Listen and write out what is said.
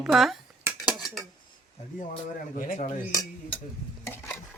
தடிய மாலை வேற எனக்கு வச்சாலே.